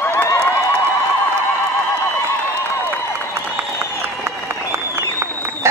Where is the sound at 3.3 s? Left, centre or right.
Right.